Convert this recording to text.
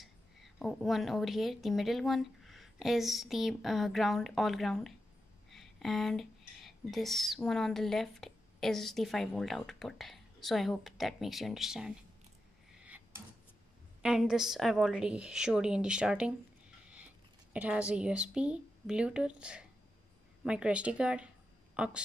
One over here, the middle one is the ground, all ground, and this one on the left is the 5 volt output. So I hope that makes you understand. And this I've already showed you in the starting. It has a USB, Bluetooth, micro SD card, aux.